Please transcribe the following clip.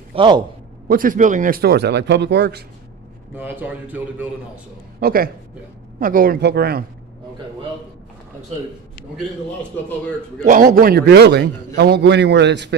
Oh, what's this building next door? Is that like Public Works? No, that's our utility building also. Okay. Yeah. I'll go over and poke around. Okay, well, like I say, don't get into a lot of stuff over there, 'cause we got. Well, I won't go in your building. I won't go anywhere that's